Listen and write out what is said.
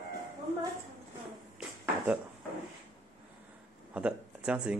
妈妈吵吵。好的，好的，这样子。